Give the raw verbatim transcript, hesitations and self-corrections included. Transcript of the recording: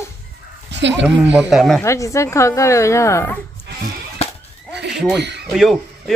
Trong bọt tệ mà. Nó chỉ sẽ khó cái rồi nhá. Ôi, ôi vô.